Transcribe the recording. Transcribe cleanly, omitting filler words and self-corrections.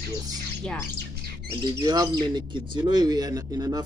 Yes. Yeah. And if you have many kids, you know, we are in an